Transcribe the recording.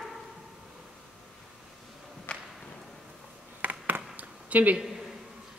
준비.